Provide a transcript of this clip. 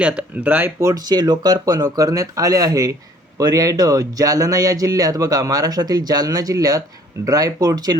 Dry पोर्टचे लोकार्पण करण्यात आले आहे? पर्याय ड, जालना या जिल्ह्यात. बघा, महाराष्ट्रातील जालना जिल्ह्यात ड्राय पोर्टचे.